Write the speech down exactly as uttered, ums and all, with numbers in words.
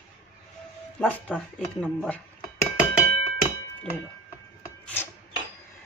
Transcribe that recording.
મસ્ત, એક નંબર. જોઈ લો.